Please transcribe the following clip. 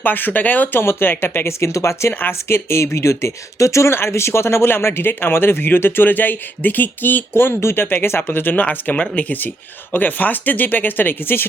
500 টাকায়ও চমৎকার একটা প্যাকেজ কিন্তু পাচ্ছেন আজকের এই ভিডিওতে। তো চলুন আর বেশি কথা না বলে আমরা ডিরেক্ট আমাদের ভিডিওতে চলে যাই, দেখি কি কোন দুইটা প্যাকেজ আপনাদের জন্য আজকে আমরা রেখেছি। ওকে, ফার্স্টে যে প্যাকেজটা রেখেছি।